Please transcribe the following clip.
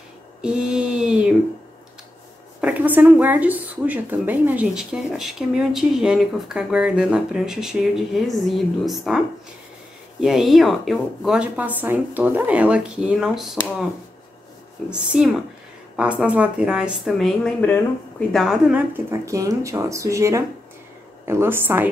E para que você não guarde suja também, né, gente? Que acho que é meio anti-higiênico ficar guardando a prancha cheia de resíduos, tá? E aí, ó, eu gosto de passar em toda ela aqui, não só em cima. Passo nas laterais também, lembrando, cuidado, né? Porque tá quente, ó, a sujeira, ela sai.